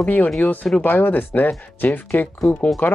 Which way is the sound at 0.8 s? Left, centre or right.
Left.